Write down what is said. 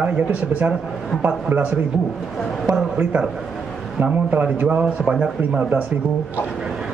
Yaitu sebesar 14.000 per liter. Namun telah dijual sebanyak 15.000.